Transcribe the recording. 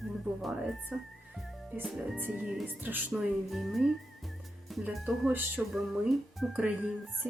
Відбувається після цієї страшної війни, для того, щоб ми, українці,